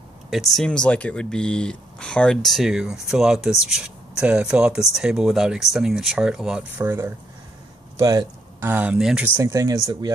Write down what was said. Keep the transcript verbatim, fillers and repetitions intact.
It seems like it would be hard to fill out this to fill out this table without extending the chart a lot further. But um, the interesting thing is that we